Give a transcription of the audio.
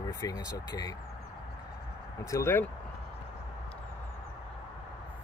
Everything is okay. Until then.